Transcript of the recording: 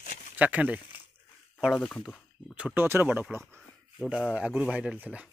ଚାଖେଣ୍ଡେ ଫଳ ଦେଖନ୍ତୁ, ଛୋଟ ଗଛରେ ବଡ଼ ଫଳ, ଯେଉଁଟା ଆଗରୁ ଭାଇରାଲ ଥିଲା।